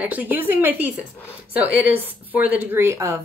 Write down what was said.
Actually using my thesis. So it is for the degree of